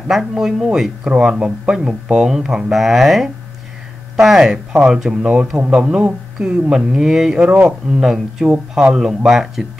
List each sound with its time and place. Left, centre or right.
0.1 s speech: centre
5.5 s speech: centre
5.9 s speech: right; by 9.7 s centre